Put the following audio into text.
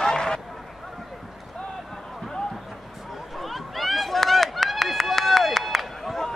This way! This way!